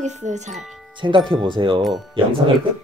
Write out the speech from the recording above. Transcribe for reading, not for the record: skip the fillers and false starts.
모르겠어요, 잘. 생각해 보세요. 영상을 끝.